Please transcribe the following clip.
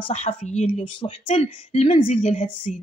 صحفيين اللي وصلوا حتى المنزل ديال هاد السيدة.